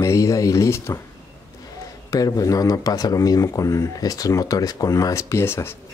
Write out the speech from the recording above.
Medida y listo. Pero pues no pasa lo mismo con estos motores con más piezas.